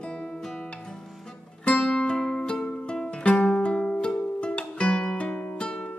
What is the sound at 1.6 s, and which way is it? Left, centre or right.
Music, left.